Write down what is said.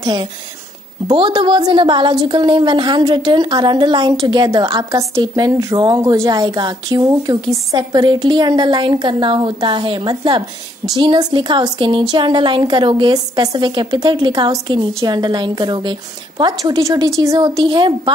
हैं। Both the words in a biological name when handwritten are underlined together. आपका statement wrong हो जाएगा। क्यों? क्योंकि सेपरेटली अंडरलाइन करना होता है। मतलब जीनस लिखा उसके नीचे अंडरलाइन करोगे, स्पेसिफिक एपिथेट लिखा उसके नीचे अंडरलाइन करोगे। बहुत छोटी छोटी चीजें होती हैं।